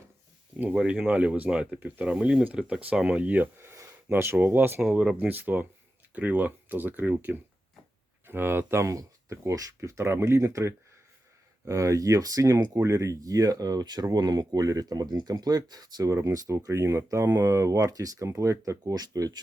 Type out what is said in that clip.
Ну, в оригіналі, ви знаєте, 1,5 мм. Так само є нашого власного виробництва крила та закрилки. Там також 1,5 мм. Є в синьому кольорі, є в червоному кольорі там один комплект. Це виробництво Україна. Там вартість комплекта коштує.